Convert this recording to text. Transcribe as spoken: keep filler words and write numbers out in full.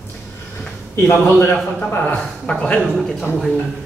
Y vamos a donde haga falta para, para cogerlo, ¿no? Aquí estamos en,